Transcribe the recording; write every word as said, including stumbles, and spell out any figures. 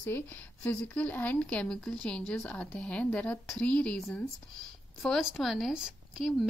से physical and chemical changes आते हैं। There are three reasons. First one is कि।